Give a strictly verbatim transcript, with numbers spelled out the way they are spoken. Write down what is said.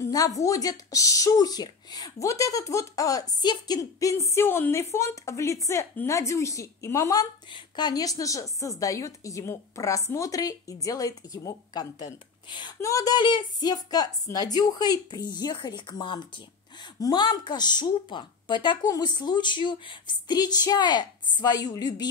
Наводят шухер. Вот этот вот э, Севкин пенсионный фонд в лице Надюхи и Маман, конечно же, создает ему просмотры и делает ему контент. Ну а далее Севка с Надюхой приехали к мамке. Мамка Шупа по такому случаю, встречая свою любимую